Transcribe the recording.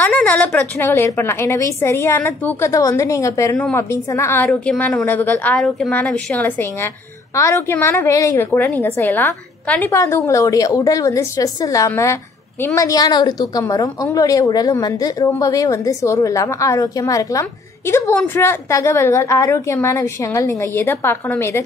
மனநல பிரச்சனைகள் ஏற்படலாம். எனவே சரியான தூக்கத்தை வந்து நீங்கள் பெறணும் அப்படின்னு சொன்னால் ஆரோக்கியமான உணவுகள், ஆரோக்கியமான விஷயங்களை செய்யுங்க. ஆரோக்கியமான வேலைகளை கூட நீங்கள் செய்யலாம். கண்டிப்பாக வந்து உங்களுடைய உடல் வந்து ஸ்ட்ரெஸ் இல்லாமல் நிம்மதியான ஒரு தூக்கம் வரும். உங்களுடைய உடலும் வந்து ரொம்பவே வந்து சோர்வு இல்லாமல் ஆரோக்கியமாக இருக்கலாம். இது போன்ற தகவல்கள், ஆரோக்கியமான விஷயங்கள் நீங்கள் எதை பார்க்கணும், எதை